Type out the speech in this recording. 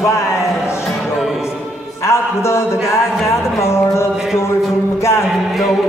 Why she goes out with other guys. Now the moral of the story from a guy who knows.